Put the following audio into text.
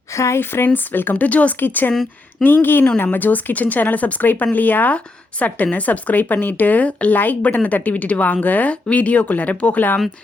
Hi friends, welcome to Jo's Kitchen. நீங்கள் இன்னும் நம்ம ஜோஸ் கிச்சன் சேனலை சப்ஸ்கிரைப் பண்ணலையா? சட்டுன்னு சப்ஸ்கிரைப் பண்ணிவிட்டு லைக் பட்டனை தட்டி விட்டுட்டு வாங்க, வீடியோக்குள்ளார போகலாம்.